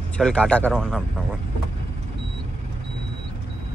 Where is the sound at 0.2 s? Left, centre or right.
Centre.